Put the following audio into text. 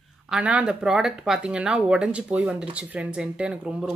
ஆனால் அந்த ப்ராடக்ட் பார்த்தீங்கன்னா உடஞ்சி போய் வந்துடுச்சு ஃப்ரெண்ட்ஸ். என்கிட்ட எனக்கு ரொம்ப.